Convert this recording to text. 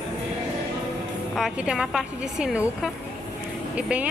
Ó, aqui tem uma parte de sinuca. E bem